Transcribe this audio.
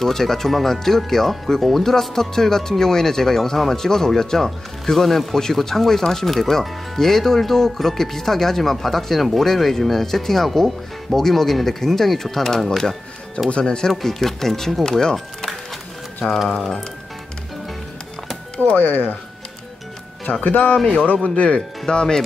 제가 조만간 찍을게요. 그리고 온두라스 터틀 같은 경우에는 제가 영상 한번 찍어서 올렸죠. 그거는 보시고 참고해서 하시면 되고요. 얘들도 그렇게 비슷하게 하지만 바닥재는 모래로 해주면 세팅하고 먹이 먹이는데 굉장히 좋다는 거죠. 자, 우선은 새롭게 입교된 친구고요. 자, 우와, 야. 자, 그 다음에 여러분들, 그 다음에